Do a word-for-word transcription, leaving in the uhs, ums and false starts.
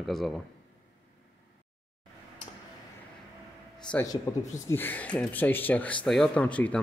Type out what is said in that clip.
Gazowo. Słuchajcie, po tych wszystkich przejściach z Toyotą, czyli tam